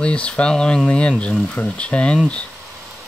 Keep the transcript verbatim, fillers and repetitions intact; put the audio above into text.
At least following the engine for a change.